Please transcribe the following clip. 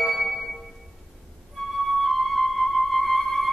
(no speech)